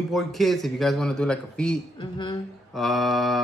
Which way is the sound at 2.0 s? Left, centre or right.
Centre.